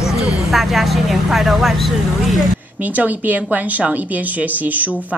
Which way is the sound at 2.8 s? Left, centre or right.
Right.